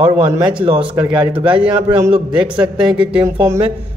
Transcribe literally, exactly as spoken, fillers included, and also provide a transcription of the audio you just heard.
और one match loss करके आ रही है। तो गाइस यहाँ पर हम लोग देख सकते हैं कि टीम फॉर्म में।